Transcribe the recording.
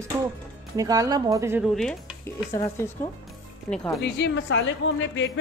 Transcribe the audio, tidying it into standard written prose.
इसको निकालना बहुत ही ज़रूरी है कि इस तरह से इसको निकाल लीजिए। मसाले को हमने प्लेट में।